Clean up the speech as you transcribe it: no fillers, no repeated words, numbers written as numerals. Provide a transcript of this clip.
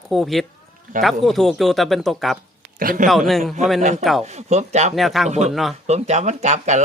คู่ผิด ครับ จับคู่ถูกอยู่แต่เป็นตัวกลับ เป็น91ว่าเป็น19 ผมจับ แนวทางบนเนาะ ผมจับมันกลับกัน